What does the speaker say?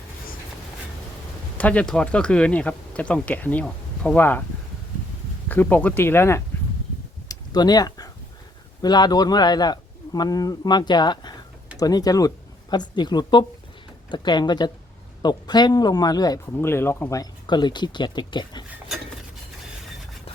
ถ้าจะถอดก็คือนี่ครับ จะต้องแกะอันนี้ออก เพราะว่า คือปกติแล้วเนี่ย ตัวเนี้ย เวลาโดนเมื่อไหร่แล้วมันมักจะ ตัวนี้จะหลุดพลาสติกหลุดปุ๊บ ตะแกรงก็จะตกเพลงลงมาเรื่อย ผมก็เลยล็อกเอาไว้ ก็เลยขี้เกียจจะแกะ